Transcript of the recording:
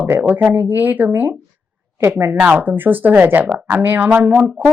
ওইখানে গিয়েই তুমি ট্রিটমেন্ট নাও, তুমি সুস্থ হয়ে যাবা। আমি আমার মন খুব।